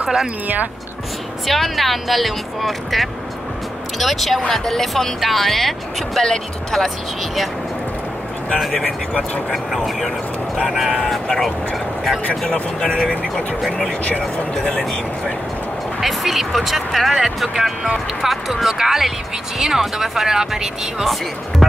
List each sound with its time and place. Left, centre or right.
0.0 s speech: centre
1.5 s speech: centre
8.5 s speech: centre
8.8 s speech: left
9.8 s speech: centre
12.5 s speech: centre
14.6 s speech: centre
21.0 s speech: centre